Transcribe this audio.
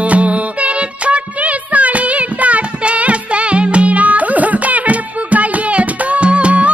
तेरी छोटी साली डांटे से मेरा कहन पुगाइए तू।